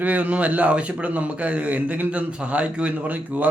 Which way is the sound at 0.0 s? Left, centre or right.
Right.